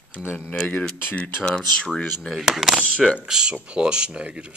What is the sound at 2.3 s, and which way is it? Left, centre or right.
Speech, centre.